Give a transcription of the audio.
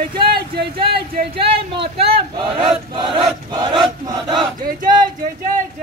జై జై జై జై జై మాతా. భారత్ భారత్ భారత్ మాతా. జై జై జై జై.